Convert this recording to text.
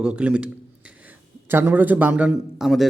Kilometre. 4 নম্বর হচ্ছে বামডান আমাদের।